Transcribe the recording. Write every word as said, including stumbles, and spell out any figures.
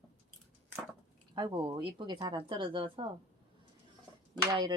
아이고, 이쁘게 잘 안 떨어져서 이 아이를.